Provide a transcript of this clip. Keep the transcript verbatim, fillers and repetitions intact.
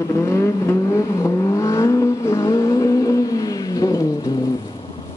(no speech)